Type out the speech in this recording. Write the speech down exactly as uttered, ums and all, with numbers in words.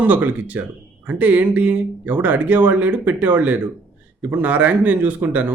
ఒకరికి ఇచ్చారు. అంటే ఏంటి, ఎవడు అడిగేవాడు లేడు, పెట్టేవాడు లేడు. ఇప్పుడు నా ర్యాంక్ నేను చూసుకుంటాను.